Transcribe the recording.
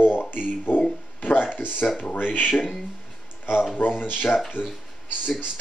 Evil, practice separation. Romans chapter 6.